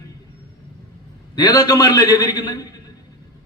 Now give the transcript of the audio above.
നേതാക്കന്മാരല്ലേ ചെയ്തിരിക്കുന്നത്?